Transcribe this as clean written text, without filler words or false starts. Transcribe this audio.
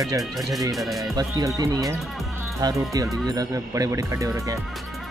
झड़ झड़ झड़ झड़ रहता था। बस की गलती नहीं है, था रोड की गलती, क्योंकि रात में बड़े बड़े खड्डे हो रखे हैं।